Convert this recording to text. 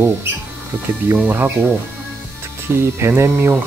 그렇게 미용을 하고, 특히 베넷 미용.